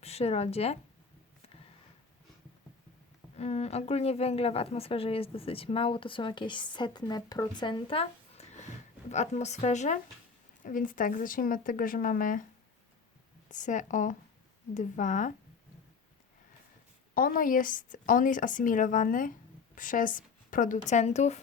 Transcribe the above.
Przyrodzie. Ogólnie węgla w atmosferze jest dosyć mało, to są jakieś setne procenta w atmosferze. Więc tak, zacznijmy od tego, że mamy CO2. On jest asymilowany przez producentów.